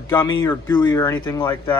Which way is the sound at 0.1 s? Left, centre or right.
Centre.